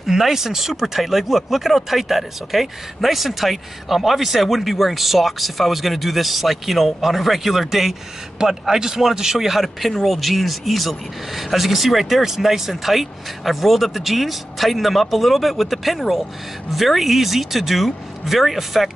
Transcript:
Nice and super tight. Like, look at how tight that is, okay? Nice and tight. Obviously, I wouldn't be wearing socks if I was going to do this, like, you know, on a regular day, but I just wanted to show you how to pinroll jeans easily. As you can see right there, it's nice and tight. I've rolled up the jeans, tightened them up a little bit with the pinroll. Very easy to do, very effective.